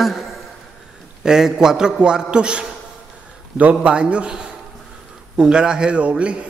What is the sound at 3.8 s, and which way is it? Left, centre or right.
A man's voice, centre.